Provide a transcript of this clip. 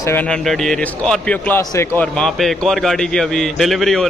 700 ये Scorpio classic, और वहाँ पे एक और गाड़ी की अभी डिलीवरी हो।